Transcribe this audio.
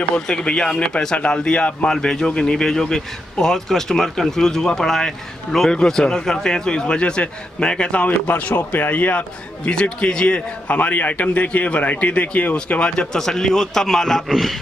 बोलते कि भैया हमने पैसा डाल दिया, आप माल भेजोगे नहीं भेजोगे। बहुत कस्टमर कंफ्यूज हुआ पड़ा है, लोग बिल्कुल सर। गलत करते हैं। तो इस वजह से मैं कहता हूँ एक बार शॉप पे आइए, आप विजिट कीजिए, हमारी आइटम देखिए, वैरायटी देखिए, उसके बाद जब तसल्ली हो तब माल आप।